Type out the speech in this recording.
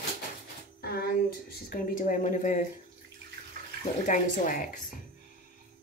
And she's going to be doing one of her little dinosaur eggs.